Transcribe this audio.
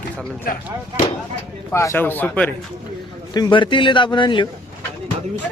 चालेल चालेल. शाहू सुपर आहे. तुम्ही भरती दाबून आणली हो?